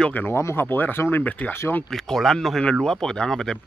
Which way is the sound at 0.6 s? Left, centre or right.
Left.